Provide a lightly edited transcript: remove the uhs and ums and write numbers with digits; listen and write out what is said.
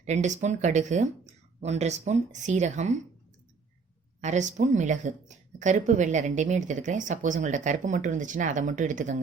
2 spoon கடுகு, 1.5 spoon சீரகம், 1/2 spoon மிளகு. கருப்பு வெள்ளை ரெண்டையுமே எடுத்துருக்கிறேன். சப்போஸ் உங்கள்ட்ட கருப்பு மட்டும் இருந்துச்சுன்னா அதை மட்டும் எடுத்துக்கோங்க.